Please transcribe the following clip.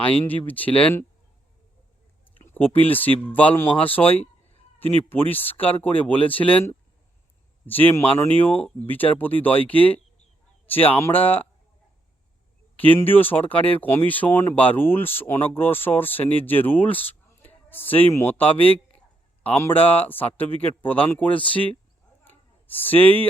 আইনজীবী ছিলেন কপিল সিব্বল মহাশয়, তিনি পরিষ্কার করে বলেছিলেন যে মাননীয় বিচারপতিদ্বয়কে যে আমরা কেন্দ্রীয় সরকারের কমিশন বা রুলস, অনগ্রসর শ্রেণীর যে রুলস, সেই মোতাবেক আমরা সার্টিফিকেট প্রদান করেছি। সেই।